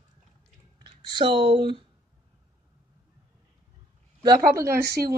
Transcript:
So, y'all probably gonna see.